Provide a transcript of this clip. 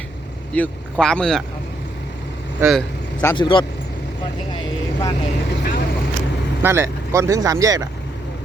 อยู่ขวามืออ่ะ เออ30รถ ก่อนถึงไอ้บ้านไอ้ นั่นแหละ ก่อนถึงสามแยกอ่ะ